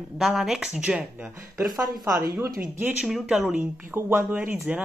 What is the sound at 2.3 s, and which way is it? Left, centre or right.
Speech, right.